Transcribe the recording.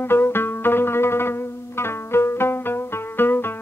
(no speech)